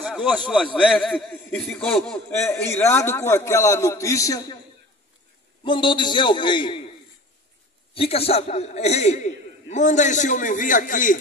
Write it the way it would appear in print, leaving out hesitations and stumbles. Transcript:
Rasgou as suas vestes e ficou irado com aquela notícia. Mandou dizer ao rei: fica sabendo, rei, manda esse homem vir aqui.